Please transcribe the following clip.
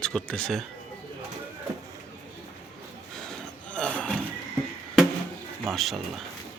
করতেছে। মাশাআল্লাহ।